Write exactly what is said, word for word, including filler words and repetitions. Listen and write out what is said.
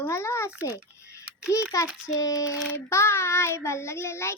ভালো আছে। ঠিক আছে, বাই। ভালো লাগলে লাইক।